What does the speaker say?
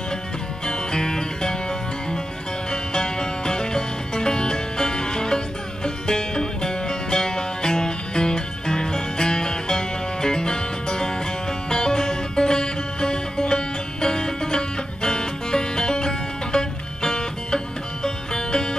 (no speech)